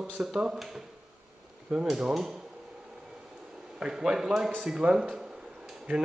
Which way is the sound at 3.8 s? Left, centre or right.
Centre.